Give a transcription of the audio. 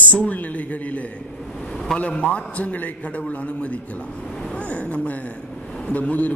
சூழ்நிலைகளிலே பல மாற்றங்களை கடவுள் அனுமதிக்கலாம். நம்ம இந்த முதிர்